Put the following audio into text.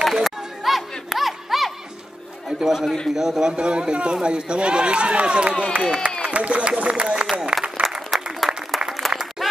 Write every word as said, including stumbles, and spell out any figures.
Ahí te va a salir, cuidado, te van a pegar el pentón. Ahí estamos, buenísimo ese recorte. Fuerte el aplauso para ella.